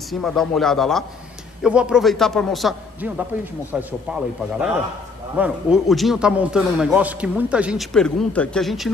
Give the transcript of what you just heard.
Cima, dá uma olhada lá. Eu vou aproveitar para mostrar. Dinho, dá pra gente mostrar esse Opala aí pra galera? Mano, o Dinho tá montando um negócio que muita gente pergunta, que a gente